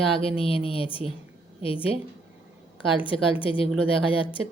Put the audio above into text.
আগে নিয়ে নিয়েছি। এই যে কালচে কালচে যেগুলো দেখা যাচ্ছে।